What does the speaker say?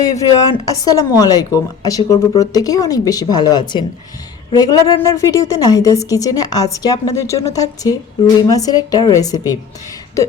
Everyone, আসসালামু আলাইকুম। আশা করব প্রত্যেকেই অনেক বেশি ভালো আছেন। রেগুলার রান্নার ভিডিওতে নাহিদাস কিচেনে আজকে আপনাদের জন্য থাকছে রুই মাছের একটা রেসিপি। তো